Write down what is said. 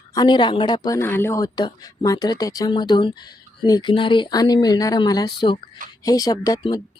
आणि रांगडा पण आलं होतं. मात्र त्याच्यामधून निघणारे आणि मिळणारं मला सुख हे शब्दात.